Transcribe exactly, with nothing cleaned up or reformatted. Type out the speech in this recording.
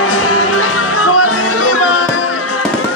สวัสดีปีใหม่